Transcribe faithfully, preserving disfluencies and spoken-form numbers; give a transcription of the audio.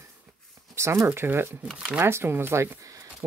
summer to it. The last one was like